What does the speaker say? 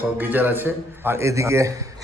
Geyser আছে। আর এদিকে।